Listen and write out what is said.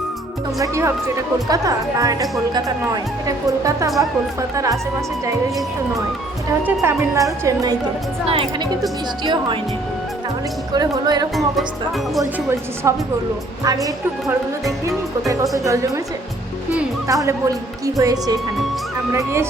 তোমরা কি ভাবছো এটা কলকাতা? না, এটা কলকাতা নয়। এটা কলকাতা বা কলকাতার আশেপাশের জায়গা কিন্তু নয়, এটা হচ্ছে তামিলনাড়ু চেন্নাইতে। না, এখানে কিন্তু বৃষ্টিও হয়নি। তাহলে কি করে হলো এরকম অবস্থা? বলছি বলছি, সবই বলবো। আগে একটু ঘরগুলো দেখিয়ে নিই, কোথায় কত জল জমেছে। তাহলে বলি কি হয়েছে এখানে। আমরা গিয়ে।